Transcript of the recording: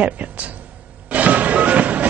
Harriet.